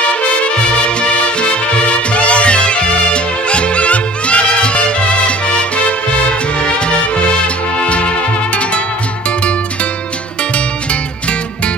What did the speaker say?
(no speech)